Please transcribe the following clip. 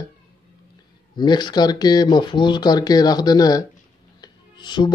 Mix करके महफूज करके रख देना है। सुबह।